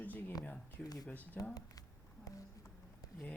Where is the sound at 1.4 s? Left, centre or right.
Centre.